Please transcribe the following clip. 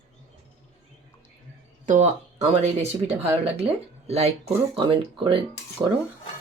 তো আমার এই রেসিপিটা ভালো লাগলে লাইক করো, কমেন্ট করো।